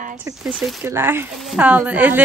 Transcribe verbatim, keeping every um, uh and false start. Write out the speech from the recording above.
Çok teşekkürler. Sağ olun.